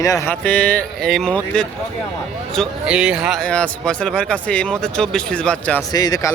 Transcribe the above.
এনার হাতে এই মুহূর্তে এই ফয়সাল ভাইয়ের কাছে এই মুহূর্তে 24 পিস বাচ্চা আছে। এই যে।